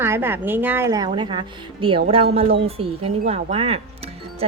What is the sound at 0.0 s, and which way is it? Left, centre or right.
A woman's voice, centre.